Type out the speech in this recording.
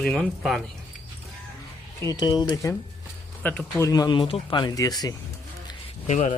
পরিমাণ পানি, এটাও দেখেন একটা পরিমাণ মতো পানি দিয়েছি। এবার।